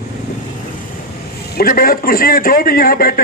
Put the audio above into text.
मुझे बेहद खुशी है जो भी यहाँ बैठे।